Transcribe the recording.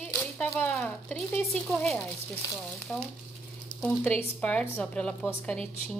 Ele tava R$ 35, pessoal. Então, com três partes, ó, pra ela pôr as canetinhas.